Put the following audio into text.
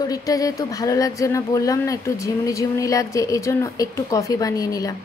শরীরটা যেহেতু ভালো লাগছে না, বললাম না একটু ঝিমুনি ঝিমুনি লাগছে, এজন্য একটু কফি বানিয়ে নিলাম।